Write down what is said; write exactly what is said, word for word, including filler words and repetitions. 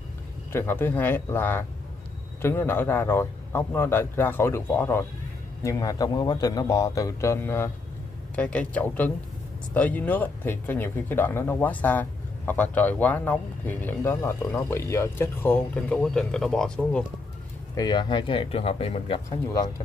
Trường hợp thứ hai là trứng nó nở ra rồi, ốc nó đã ra khỏi được vỏ rồi, nhưng mà trong cái quá trình nó bò từ trên cái cái chậu trứng tới dưới nước thì có nhiều khi cái đoạn đó nó quá xa hoặc là trời quá nóng thì dẫn đến là tụi nó bị chết khô trên cái quá trình tụi nó bò xuống luôn. Thì hai cái trường hợp này mình gặp khá nhiều lần.